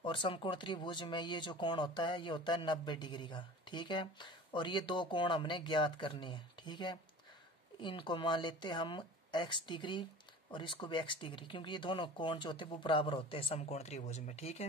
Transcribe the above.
और समकोण त्रिभुज में ये जो कोण होता है ये होता है 90 डिग्री का, ठीक है। और ये दो कोण हमने ज्ञात करने हैं, ठीक है। इनको मान लेते हैं हम x degree और इसको भी x degree, क्योंकि ये दोनों कोण जो होते हैं वो बराबर होते हैं समकोण त्रिभुज में, ठीक है।